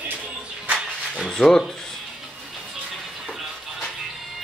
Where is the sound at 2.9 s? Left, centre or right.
Centre.